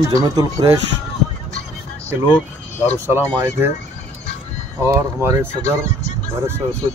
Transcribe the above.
जमीयतुल कुरैश के लोग दारुस्सलाम आए थे और हमारे सदर भारत सरस्वती।